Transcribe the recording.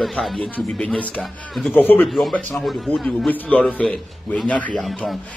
Bɛtɔ adeɛ nti obi bɛnya sika. Nti nkurɔfoɔ bebree wɔn bɛtena hɔ the whole day, wɔ waste lorry fare, wɔanya hwee antɔn.